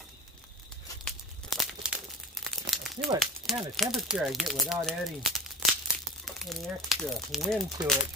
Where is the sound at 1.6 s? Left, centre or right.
Centre.